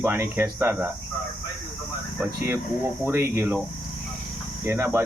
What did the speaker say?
પાણી ખેંચતા હતા. પછી એ કૂવો પૂરાઈ ગયેલો, એના બાજુ.